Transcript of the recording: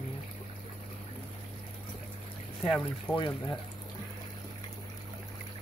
Tävlingshojen det här.